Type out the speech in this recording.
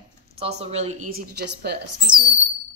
It's also really easy to just put a speaker.